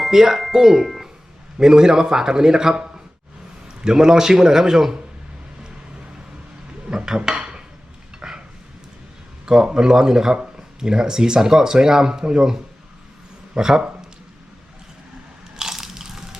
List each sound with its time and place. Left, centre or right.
0.1 s speech: centre
6.9 s speech: right
7.3 s dishes: right
8.2 s a sound: right
9.6 s speech: right
15.5 s biting: centre